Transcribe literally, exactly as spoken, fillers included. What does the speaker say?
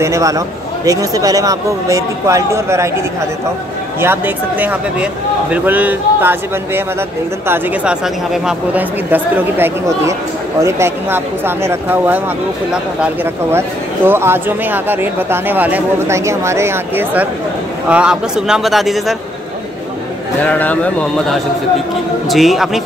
देने वाला हूँ, लेकिन उससे पहले मैं आपको बेर की क्वालिटी और वैरायटी दिखा देता हूँ। ये आप देख सकते हैं यहाँ पे बेर बिल्कुल ताज़े बन पे है, मतलब एकदम ताज़े के साथ साथ यहाँ पे मैं आपको बताऊँ इसमें दस किलो की पैकिंग होती है और ये पैकिंग में आपको सामने रखा हुआ है, वहाँ पे वो खुला डाल के रखा हुआ है। तो आज जो मैं यहाँ का रेट बताने वाले हैं वो बताएंगे हमारे यहाँ के सर। आपका शुभ नाम बता दीजिए सर। मेरा नाम है मोहम्मद हाशिम सिद्दीकी। जी, अपनी।